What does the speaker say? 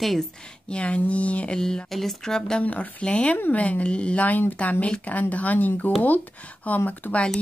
يعني ال scrub ده من اوريفلام، من ال line بتاع Milk and Honey Gold، هو مكتوب عليه.